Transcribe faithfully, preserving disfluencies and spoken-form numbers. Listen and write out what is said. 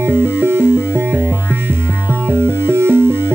(no speech)